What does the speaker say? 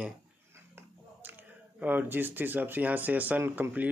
और जिस हिसाब से यहाँ सेशन कंप्लीट।